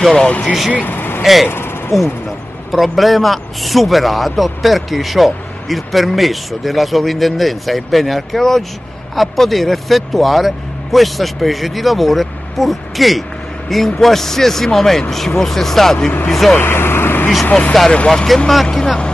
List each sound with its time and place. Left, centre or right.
0.2 s speech: centre
0.7 s vehicle: left
1.2 s a man's voice: centre
16.5 s vehicle: left
17.5 s speech: left
17.9 s speech: centre